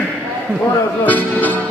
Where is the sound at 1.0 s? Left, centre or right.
Left.